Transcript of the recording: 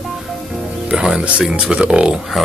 Behind the scenes with it all, how